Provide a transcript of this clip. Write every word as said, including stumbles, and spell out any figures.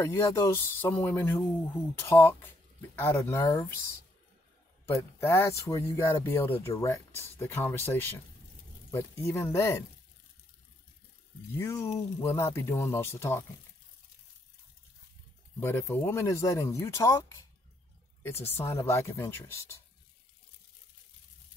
You have those some women who, who talk out of nerves, but that's where you gotta be able to direct the conversation. But even then, you will not be doing most of the talking. But if a woman is letting you talk, it's a sign of lack of interest.